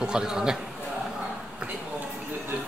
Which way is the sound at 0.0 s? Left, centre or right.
Centre.